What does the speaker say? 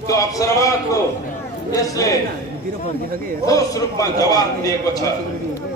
त्यो अवसरवादको यसले ठोस रूपमा जवाफ दिएको छ।